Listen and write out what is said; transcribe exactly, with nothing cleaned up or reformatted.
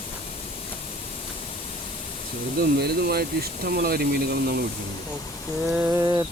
ചെറുതും വലുതുമായിട്ട് ഇഷ്ടമുള്ള കരിമീനുകളും നമ്മൾ പിടിച്ചിട്ടുണ്ട്. ഓക്കേ.